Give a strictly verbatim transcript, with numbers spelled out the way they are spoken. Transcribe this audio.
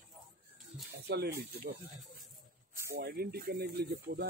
ऐसा ले लीजिए बस, वो आइडेंटिटी करने के लिए जब पौधा।